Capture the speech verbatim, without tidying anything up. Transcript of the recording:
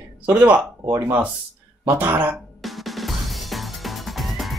それでは終わります。またあら。